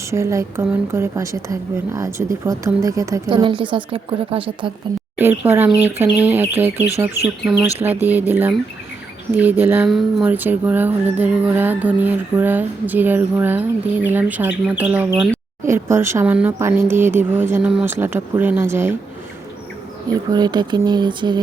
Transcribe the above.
অবশ্যই like comment করে পাশে থাকবেন। আর যদি প্রথম দেখে থাকেন, চ্যানেলটি সাবস্ক্রাইব করে পাশে থাকবেন। এরপর আমি এখানে একে একে সব শুকনো মশলা দিয়ে দিলাম। দিয়ে দিলাম মরিচের গুঁড়া, হলুদের গুঁড়া, ধনিয়ার গুঁড়া, জিরার গুঁড়া, দিয়ে দিলাম স্বাদ মতো লবণ। এরপর সামান্য পানি দিয়ে দিব যেন মশলাটা পুড়ে না যায়। এরপর এটাকে নেড়ে চেড়ে।